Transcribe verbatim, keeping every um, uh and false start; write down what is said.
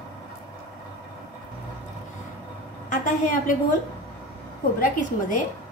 आता हे आपले गोल खोबरा किसमध्ये.